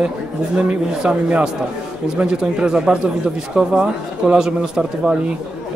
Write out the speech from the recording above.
Głównymi ulicami miasta. Więc będzie to impreza bardzo widowiskowa. Kolarze będą startowali.